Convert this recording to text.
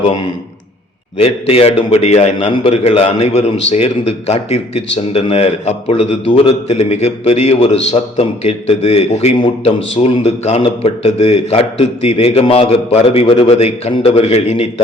வேட்டையாடும்படியாய் நண்பர்கள் அனைவரும் சேர்ந்து காட்டிற்கு சென்றனர். அப்பொழுது தூரத்தில் மிகப்பெரிய ஒரு சத்தம் கேட்டது. புகைமூட்டம் சூழ்ந்து காணப்பட்டது. காட்டுத்தீ வேகமாக பரவி வருவதை கண்டவர்கள் இனி